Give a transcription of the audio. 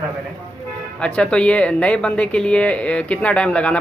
मैंने। अच्छा, तो ये नए बंदे के लिए कितना टाइम लगाना?